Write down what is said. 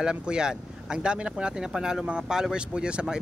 Alam ko yan. Ang dami na po natin na panalo mga followers po dyan sa mga